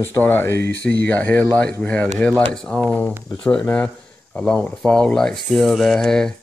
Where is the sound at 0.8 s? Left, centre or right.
Centre.